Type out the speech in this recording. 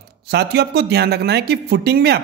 साथियों, आपको ध्यान रखना है कि फुटिंग में।